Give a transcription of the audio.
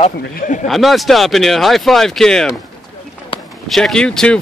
I'm not stopping you. High five, Cam. Check YouTube.